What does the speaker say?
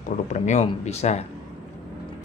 Produk premium bisa.